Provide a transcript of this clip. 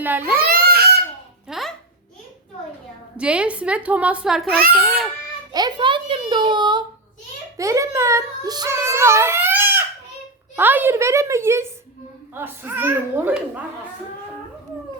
Lerle? He? James ve Thomas ve arkadaşları. Efendim Doğu. Veremem. İşimiz var. Hayır, veremeyiz. Arsızlığım oluyor lan arsız.